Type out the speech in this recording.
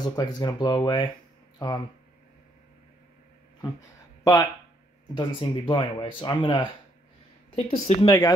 Look like it's gonna blow away. But it doesn't seem to be blowing away. So I'm gonna take this sleeping bag out.